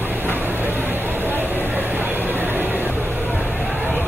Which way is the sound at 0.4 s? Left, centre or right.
Right.